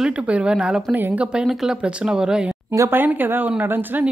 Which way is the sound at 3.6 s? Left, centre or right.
Right.